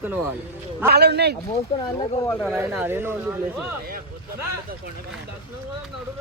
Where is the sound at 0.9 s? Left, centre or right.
Right.